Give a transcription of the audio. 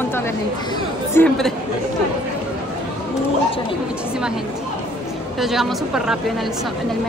Montón de gente. Siempre. Mucha gente. Muchísima gente. Pero llegamos súper rápido en el.